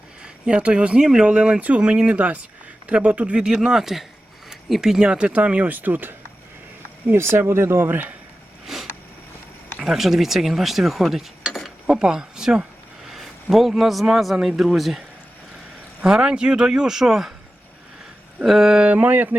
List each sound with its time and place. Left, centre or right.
0.2 s speech: centre
3.4 s speech: centre; by 6.1 s right
7.1 s speech: right
7.9 s a sound: right
8.6 s a sound: centre
9.8 s speech: centre
11.9 s a man's voice: centre
16.0 s speech: centre
18.4 s speech: centre
18.8 s speech: right
19.0 s a sound: right